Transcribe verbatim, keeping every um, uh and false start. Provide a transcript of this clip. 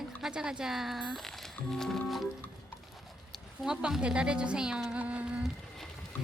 가자 가자. 붕어빵 배달해주세요.